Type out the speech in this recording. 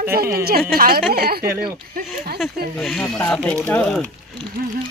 Thở thế. Nó ta.